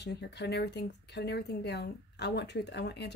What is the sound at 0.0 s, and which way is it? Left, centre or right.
Speech, left.